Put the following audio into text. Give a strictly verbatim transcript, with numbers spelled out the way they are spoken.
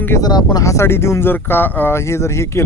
जर आपण हसाडी देऊन जर का अं, हे जर हे केलं.